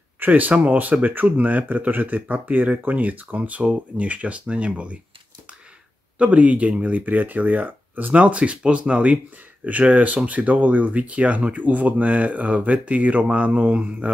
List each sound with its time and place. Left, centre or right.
0.2 s speech: right
6.1 s speech: right
8.1 s speech: right
9.7 s speech: right